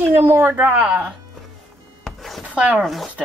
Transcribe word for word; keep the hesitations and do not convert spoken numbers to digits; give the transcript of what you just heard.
No more dry flour and stuff.